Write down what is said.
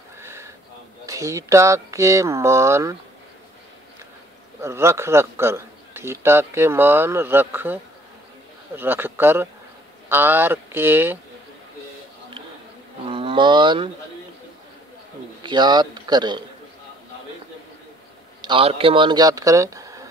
Theta के मान रख रख कर, थीटा के मान रख रख कर आर के मान ज्ञात करें, आर के मान ज्ञात करें।